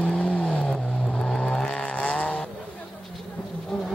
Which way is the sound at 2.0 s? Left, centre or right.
Left.